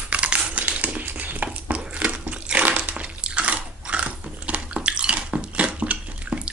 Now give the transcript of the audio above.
(no speech)